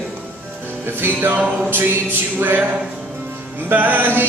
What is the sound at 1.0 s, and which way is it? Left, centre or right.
Music, right.